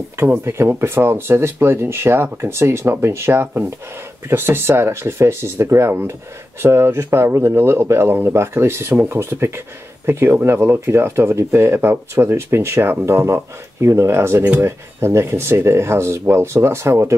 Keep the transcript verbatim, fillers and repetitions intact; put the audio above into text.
Come and pick them up before and say this blade isn't sharp, I can see it's not been sharpened because this side actually faces the ground. So just by running a little bit along the back, at least if someone comes to pick pick it up and have a look, you don't have to have a debate about whether it's been sharpened or not. You know it has anyway, and they can see that it has as well. So that's how I do.